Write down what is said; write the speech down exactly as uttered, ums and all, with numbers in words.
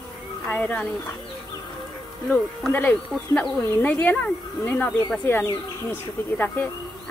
आएर अनि लु उनीहरूलाई उठ्न ऊ हिँड्नै दिएन, हिँड्नै नदिएपछि अनि यहीँ सुतिराखेँ।